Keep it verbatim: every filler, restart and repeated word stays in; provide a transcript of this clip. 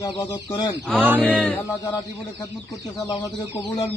হেফাজত করেন। আল্লাহ, যারা জীবনে খেদমত করতেছে, আল্লাহ আমাদেরকে কবুল আর।